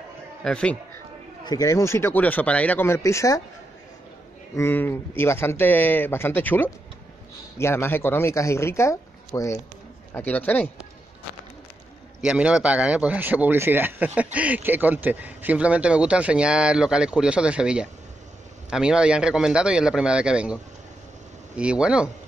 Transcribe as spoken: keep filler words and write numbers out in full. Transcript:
En fin, si queréis un sitio curioso para ir a comer pizza mmm, y bastante, bastante chulo, y además económicas y ricas, pues aquí los tenéis. Y a mí no me pagan, ¿eh?, por hacer publicidad. Que conste. Simplemente me gusta enseñar locales curiosos de Sevilla. A mí me habían recomendado y es la primera vez que vengo. Y bueno,